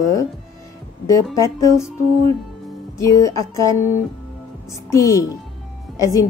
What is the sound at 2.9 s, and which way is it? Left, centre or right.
Speech, centre.